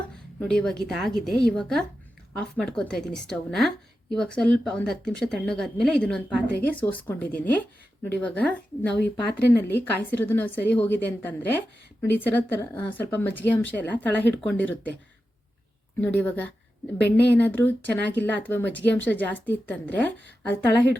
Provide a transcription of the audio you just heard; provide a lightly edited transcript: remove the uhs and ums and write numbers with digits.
ನೋಡಿ, ಇವಾಗ ಇದಾಗಿದೆ. ಇವಾಗ ಆಫ್ ಮಾಡ್ಕೊತಾ ಇದ್ದೀನಿ ಸ್ಟವ್ನ. ಇವಾಗ ಸ್ವಲ್ಪ ಒಂದು 10 ನಿಮಿಷ ತಣ್ಣಗಾದ್ಮೇಲೆ ಇದನ್ನೊಂದು ಪಾತ್ರೆಗೆ ಸೋಸ್ಕೊಂಡಿದ್ದೀನಿ. ನೋಡಿ, ಇವಾಗ ನಾವು ಈ ಪಾತ್ರೆಯಲ್ಲಿ ಕಾಯಿಸಿರೋದು ನಾವು ಸರಿ ಹೋಗಿದೆ ಅಂತಂದರೆ, ನೋಡಿ, ಈ ಥರ ಸ್ವಲ್ಪ ಮಜ್ಜಿಗೆ ಅಂಶ ಎಲ್ಲ ತಳ ಹಿಡ್ಕೊಂಡಿರುತ್ತೆ. ನೋಡಿ, ಇವಾಗ ಬೆಣ್ಣೆ ಏನಾದರೂ ಚೆನ್ನಾಗಿಲ್ಲ ಅಥವಾ ಮಜ್ಜಿಗೆ ಅಂಶ ಜಾಸ್ತಿ ಇತ್ತಂದರೆ ಅದು ತಳ.